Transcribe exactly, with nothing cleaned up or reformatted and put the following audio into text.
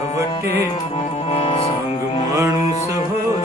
वटे सांग माणूस हो.